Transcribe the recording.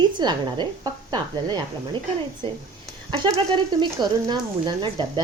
तीच लागणार आहे, फक्त आपल्याला याप्रमाणे करायचं आहे. अशा प्रकारे तुम्ही करून ना मुलांना डब्या.